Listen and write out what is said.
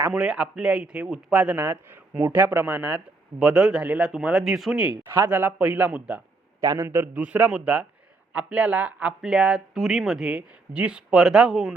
त्यामुळे आपल्या इथे उत्पादनात मोठ्या प्रमाणात बदल झालेला तुम्हाला दिसून येईल. हा झाला पहिला मुद्दा. त्यानंतर दुसरा मुद्दा, आपल्याला आपल्या तुरीमध्ये जी स्पर्धा होऊन.